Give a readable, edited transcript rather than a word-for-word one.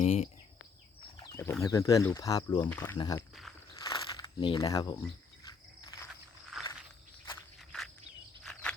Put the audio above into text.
นี้ เดี๋ยวผมให้เพื่อนๆดูภาพรวมก่อนนะครับ นี่นะครับผม